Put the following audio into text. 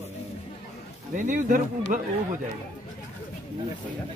नहीं नहीं, उधर वो हो जाएगा।